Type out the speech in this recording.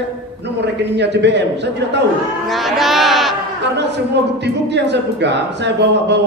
nomor rekeningnya CBM. Saya tidak tahu. Nggak ada. Karena semua bukti-bukti yang saya pegang, saya bawa-bawa.